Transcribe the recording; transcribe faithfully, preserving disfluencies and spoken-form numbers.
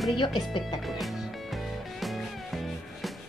Brillo espectacular.